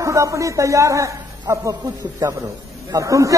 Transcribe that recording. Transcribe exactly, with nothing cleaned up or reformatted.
खुद अपनी तैयार है। अब कुछ चुपचाप रहो, अब तुमसे।